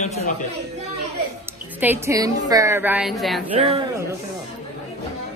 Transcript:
Don't turn it off yet. Stay tuned for Ryan's answer. No, don't turn it off.